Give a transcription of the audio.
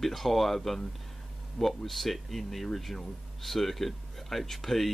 Bit higher than what was set in the original circuit. HP.